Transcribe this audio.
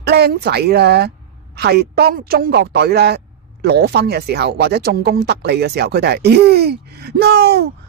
僆仔呢，係當中國隊呢攞分嘅時候，或者進攻得利嘅時候，佢哋係咦 no。